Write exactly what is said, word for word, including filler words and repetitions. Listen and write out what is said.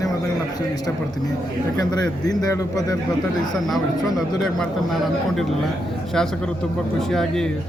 ಧನ್ಯವಾದಗಳನ್ನ ಅರ್ಪಿಸೋಕೆ ಇಷ್ಟಪಡ್ತೀನಿ. ಯಾಕೆಂದರೆ ದೀನ್ ದಯಾಳ್ ಉಪಾಧ್ಯಾಯರ ಬರ್ತಡೇ ದಿವಸ ನಾವು ಇಷ್ಟೊಂದು ಅದ್ದೂರಿಯಾಗಿ ಮಾಡ್ತಾರೆ ನಾನು ಅಂದ್ಕೊಂಡಿರಲಿಲ್ಲ. ಶಾಸಕರು ತುಂಬ ಖುಷಿಯಾಗಿ.